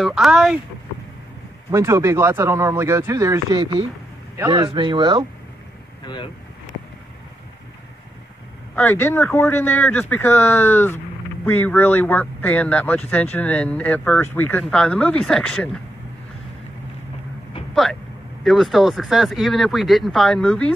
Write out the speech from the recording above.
So I went to a Big Lots I don't normally go to. There's JP. Hello. There's Manuel. Hello. All right, didn't record in there just because we really weren't paying that much attention, and at first we couldn't find the movie section. But it was still a success, even if we didn't find movies.